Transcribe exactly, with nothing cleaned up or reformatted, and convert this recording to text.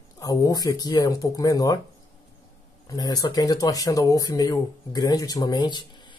A Wolf aqui é um pouco menor, né? Só que ainda estou achando a Wolf meio grande ultimamente.